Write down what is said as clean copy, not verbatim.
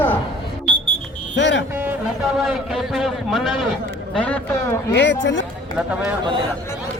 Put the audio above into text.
Sir. ಲತಾಬಾಯಿ KPS Mannalli, ದಯವಿಟ್ಟು. ಏ ಚಂದ್ರ. ಲತಾಬಾಯಿ ಅವರು ಬಂದಿಲ್ಲ.